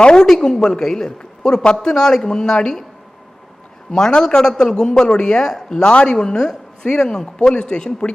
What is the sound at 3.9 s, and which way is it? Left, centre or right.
A man's voice, left.